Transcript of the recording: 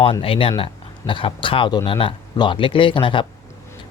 อนไอ้นั่นนะครับ ข้าวตัวนั้นอ่ะหลอดเล็กๆนะครับ